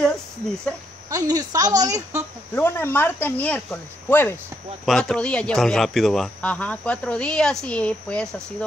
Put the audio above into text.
Dice. Ay, ni sábado, dijo. Lunes, martes, miércoles, jueves. 4 días llevo ya. Tan rápido va. Ajá, 4 días y pues ha sido.